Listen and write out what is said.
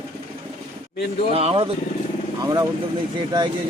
Main road. না, আমরা উদ্যোগ নিচ্ছি এটাই যে।